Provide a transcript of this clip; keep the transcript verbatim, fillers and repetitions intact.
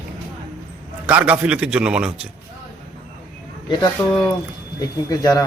কার গাফিলতির জন্য মনে হচ্ছে? এটা তো এখানকার যারা।